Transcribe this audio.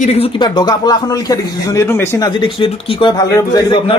কি দেখিছো, কিবা দগা পলাখনৰ লিখা দেখিছো। এইটো মেচিন আজি দেখিছো, এইটোত কি কয় ভালদৰে বুজাই দিব আপোনাৰ।